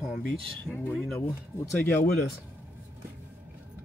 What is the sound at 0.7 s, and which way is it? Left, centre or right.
Speech, centre.